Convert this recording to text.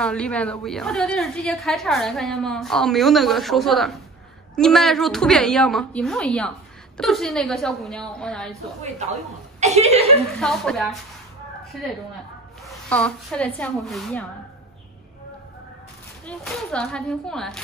里面都不一样。它这个是直接开叉的，看见吗？哦，没有那个收缩带。你买的时候图片一样吗？一模一样，都是那个小姑娘往那一坐。会盗用了。到后边是这种的。啊。它这前后是一样的。这红色还挺红的。